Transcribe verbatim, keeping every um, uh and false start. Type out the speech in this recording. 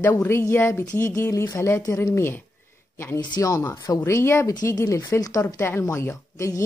دورية بتيجي لفلاتر المياه، يعني صيانة فورية بتيجي للفلتر بتاع المية. جايين.